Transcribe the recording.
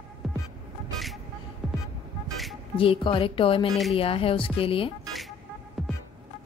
ये एक और एक टॉय मैंने लिया है उसके लिए।